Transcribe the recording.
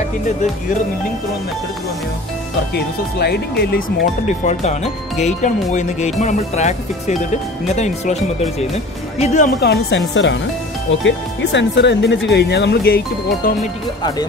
ട്രാക്കിന്റെ ഇത് gear milling through method through work ചെയ്യുന്നു. So sliding ഗേറ്റിൽ is motor ഡിഫോൾട്ടാണ്, ഗേറ്റാണ് മൂവ് ചെയ്യുന്നത്. ഗേറ്റ് നമ്മൾ ട്രാക്ക് ഫിക്സ് ചെയ്തിട്ട് ഇങ്ങനത്തെ ഇൻസ്റ്റലേഷൻ മെത്തേഡ് ചെയ്യുന്നത്. ഇത് നമുക്ക് കാണുന്ന സെൻസറാണ്. ഓക്കെ, ഈ സെൻസർ എന്തിനു വെച്ച് കഴിഞ്ഞാൽ നമ്മൾ ഗേറ്റ് ഓട്ടോമാറ്റിക് അടയും.